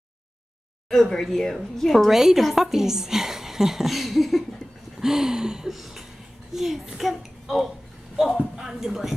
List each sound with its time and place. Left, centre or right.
0.8 s speech: centre
2.0 s a woman's voice: centre
5.7 s a sound: centre
6.5 s a child's voice: centre